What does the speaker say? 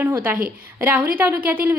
होत आहे. राहुरी तालुक्यातील.